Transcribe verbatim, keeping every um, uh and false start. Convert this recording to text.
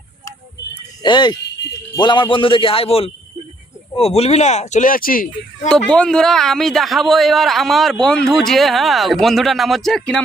এই বল আমার বন্ধুদেরকে হাই বল। ও বলবি না, চলে যাচ্ছি। তো বন্ধুরা, আমি দেখাবো এবার আমার বন্ধু যে, হ্যাঁ, বন্ধুটার নাম হচ্ছে কি নাম?